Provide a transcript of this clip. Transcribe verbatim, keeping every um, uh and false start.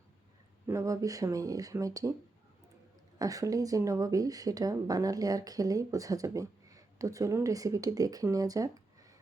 নবাবী সেমাই। এই সেমাইটি আসলেই যে নবাবী সেটা বানালে আর খেলেই বোঝা যাবে। তো চলুন রেসিপিটি দেখে নেওয়া যাক।